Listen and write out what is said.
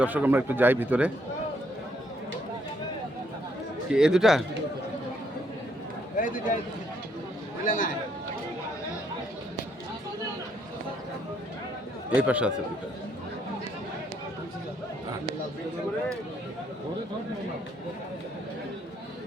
দর্শক, আমরা একটু যাই ভিতরে। কি এই দুটা? এই পাশে আছে দুটা।